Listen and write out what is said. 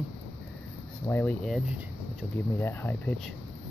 Slightly edged, which will give me that high pitch.